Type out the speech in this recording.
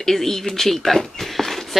Is even cheaper. So